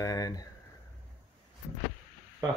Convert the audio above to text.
Then